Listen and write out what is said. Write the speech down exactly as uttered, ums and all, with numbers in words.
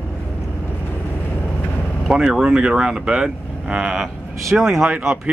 Plenty of room to get around the bed. Uh, ceiling height up here.